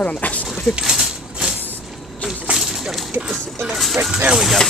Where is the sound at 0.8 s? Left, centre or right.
Centre.